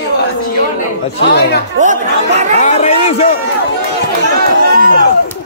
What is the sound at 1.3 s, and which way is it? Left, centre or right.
Speech, left.